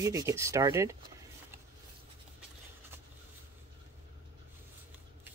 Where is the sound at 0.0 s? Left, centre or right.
Centre.